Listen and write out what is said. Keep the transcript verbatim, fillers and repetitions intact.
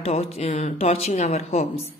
Torching our homes.